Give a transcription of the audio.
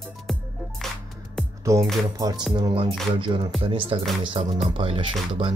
Doğum günü partisinden olan güzel görüntüler Instagram hesabından paylaşıldı. Ben